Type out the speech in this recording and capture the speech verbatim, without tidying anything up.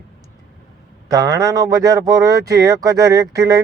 ધાણાનો બજાર ભાવ રહ્યો છે એક હજાર એકથી લઈને.